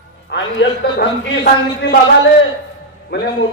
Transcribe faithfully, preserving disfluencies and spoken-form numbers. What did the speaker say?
आणि एक तर धमकी सांगितली बाबाले, म्हणे.